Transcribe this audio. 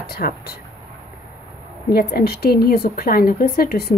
Habt. Und jetzt entstehen hier so kleine Risse durch den